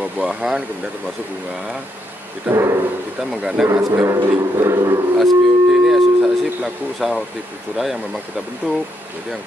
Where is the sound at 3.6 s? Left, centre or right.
Centre.